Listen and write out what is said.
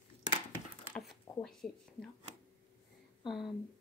Of course it's not.